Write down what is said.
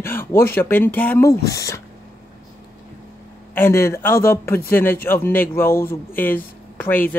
worshiping Tammuz. And the other percentage of Negroes is praising